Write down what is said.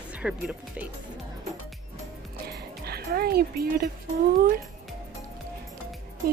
Her beautiful face. Hi, beautiful. You